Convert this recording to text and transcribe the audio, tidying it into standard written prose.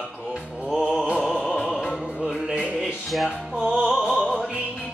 行列車降り。